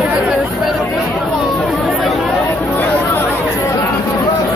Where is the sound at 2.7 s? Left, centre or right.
Left.